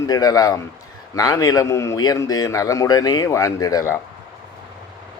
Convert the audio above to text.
நானிலமும் உயர்ந்து நலமுடனே வாழ்ந்திடலாம்.